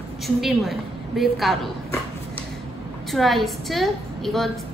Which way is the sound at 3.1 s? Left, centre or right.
Centre.